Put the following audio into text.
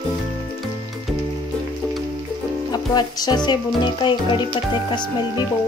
आपको अच्छा से भुनने का ये कड़ी पत्ते का स्मेल भी बहुत।